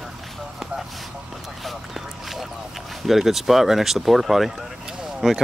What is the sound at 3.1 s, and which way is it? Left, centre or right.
Speech, centre.